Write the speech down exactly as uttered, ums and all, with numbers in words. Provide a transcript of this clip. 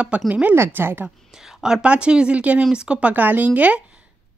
पकने में लग जाएगा। और पाँच छः विजिल के हम इसको पका लेंगे।